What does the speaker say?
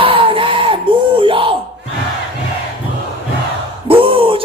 탄핵 무효! 무죄!